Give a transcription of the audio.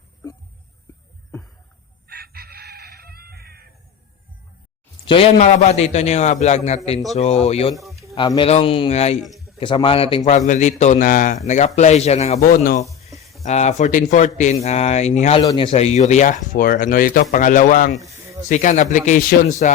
So yan mga kabady, ito na yung vlog natin. So yun, merong kasama nating farmer dito na nag-apply siya ng abono 14-14, inihalo niya sa urea for ano ito, pangalawang second application sa.